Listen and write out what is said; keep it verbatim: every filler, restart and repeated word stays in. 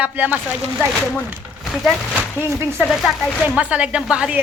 आपल्या मसाला घेऊन जायचंय म्हणून. ठीक आहे, हिंग बिंग सगळं टाकायचंय. मसाला एकदम भारी आहे.